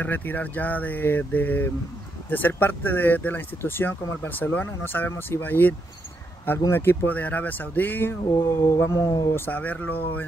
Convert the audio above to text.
Retirar ya de ser parte de la institución como el Barcelona. No sabemos si va a ir a algún equipo de Arabia Saudí o vamos a verlo.